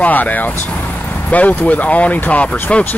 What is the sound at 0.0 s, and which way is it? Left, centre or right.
Speech, left.